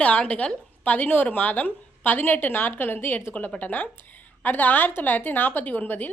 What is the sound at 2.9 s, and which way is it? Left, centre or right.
Speech, left.